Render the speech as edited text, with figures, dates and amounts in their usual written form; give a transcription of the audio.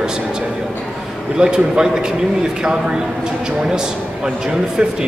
Centennial. We'd like to invite the community of Calgary to join us on June the 15th.